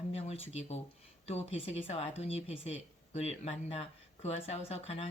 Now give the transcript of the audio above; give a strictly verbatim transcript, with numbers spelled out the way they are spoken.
명을 죽이고 또 베섹에서 아도니 베섹을 만나 그와 싸워서 가나안.